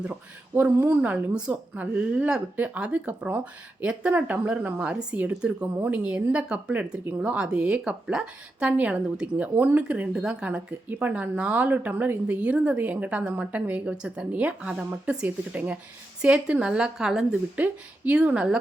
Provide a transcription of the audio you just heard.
வந்துடும். ஒரு 3-4 நிமிஷம் நல்லா விட்டு அதுக்கப்புறம் எத்தனை டம்ளர் நம்ம அரிசி எடுத்திருக்கோமோ, நீங்கள் எந்த கப்பில் எடுத்திருக்கீங்களோ அதே கப்பில் தண்ணி அளந்து ஊற்றிக்கிங்க. 1க்கு 2 தான் கணக்கு. இப்போ நான் 4 டம்ளர் இந்த இருந்தது என்கிட்ட அந்த மட்டன் வேக வச்ச தண்ணியை அதை மட்டும் சேர்த்துக்கிட்டேங்க. சேர்த்து நல்லா கலந்து விட்டு இதுவும் நல்லா.